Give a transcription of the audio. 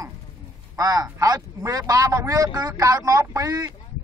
បាទ ហើយមេបារបស់វាគឺកើតមកពី